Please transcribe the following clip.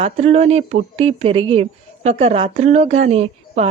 రాత్రిలోనే పుట్టి పెరిగి ఒక రాత్రిలోగానే.